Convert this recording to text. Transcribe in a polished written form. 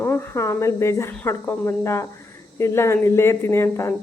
ಆಮೇಲೆ ಬೇಜಾರು ಮಾಡ್ಕೊಂಬಂದ, ಇಲ್ಲ ನಾನು ಇಲ್ಲೇ ಇರ್ತೀನಿ ಅಂತ.